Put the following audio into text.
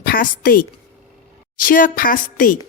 พลาสติก เชือกพลาสติก